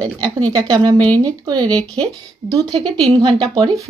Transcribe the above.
এখন এটাকে আমরা ম্যারিনেট করে রেখে 2 থেকে 3 ঘন্টা পরে।